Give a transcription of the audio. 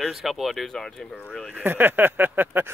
There's a couple of dudes on our team who are really good.